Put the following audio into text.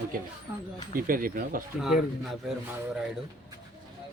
Okay, మీ పేరు చెప్పినా first? నా పేరు మాధవరాయుడు.